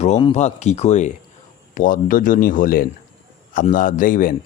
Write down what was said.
ব্রহ্মা কী করে পদ্মযোনি হলেন আপনারা দেখবেন।